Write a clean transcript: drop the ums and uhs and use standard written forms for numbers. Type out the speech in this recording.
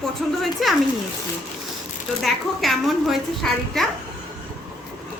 পছন্দ হয়েছে, আমি নিয়েছি। তো দেখো কেমন হয়েছে শাড়িটা।